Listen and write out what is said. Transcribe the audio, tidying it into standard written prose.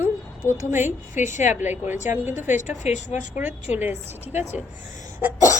প্রথমেই ফেসে অ্যাপ্লাই করেছি। আমি কিন্তু ফেসটা ফেস ওয়াশ করে চলে এসেছি, ঠিক আছে।